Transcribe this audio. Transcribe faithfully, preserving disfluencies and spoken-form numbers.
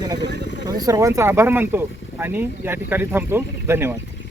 देण्यासाठी. तसं सर्वांचा आभार मानतो आणि या ठिकाणी थांबतो. धन्यवाद.